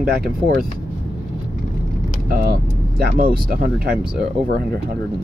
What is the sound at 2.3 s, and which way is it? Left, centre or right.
Speech, right.